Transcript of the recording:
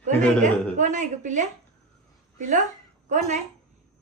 कोण आहे ग? कोण आहे ग पिल्या? पिलो, कोण आहे?